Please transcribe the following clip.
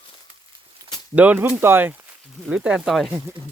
โดนผึ้งต่อย หรือแตนต่อย